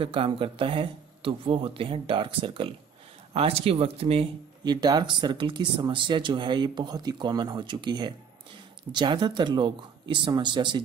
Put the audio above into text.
का काम करता है तो वो होते हैं डार्क सर्कल। आज के वक्त में ये डार्क सर्कल की समस्या जो है ये बहुत ही कॉमन हो चुकी है। ज़्यादातर लोग इस समस्या से।